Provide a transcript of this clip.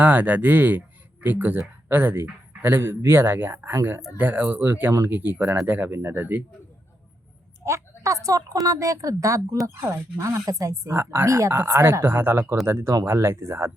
হ্যাঁ দাদি, ঠিক করছো। ও দাদি, তাহলে বিয়ার আগে হাঙ্গা দেখা ও কেমন কি কি করে না দেখাবেন না দাদি? একটা চটকনা দেখ, দাঁত গুলা ফালাই দিম, আমার কাছে আইছে বিয়া তো। আর একটু হাত আলাপ করো দাদি, তোমার ভালো লাগতেছে হাত।